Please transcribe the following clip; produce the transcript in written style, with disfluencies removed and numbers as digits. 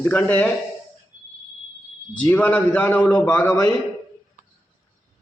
ఎందుకంటే జీవన విధానంలో భాగమై.